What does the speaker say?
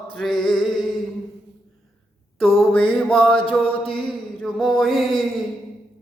তুমি মা জ্যোতির্ময়ী।